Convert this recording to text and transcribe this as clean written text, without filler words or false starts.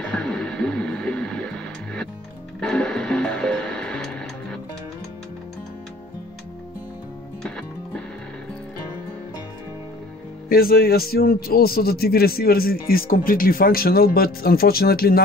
As I assumed, also the TV receiver is completely functional, but unfortunately